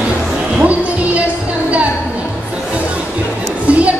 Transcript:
Бультерьер стандартный. Цвет.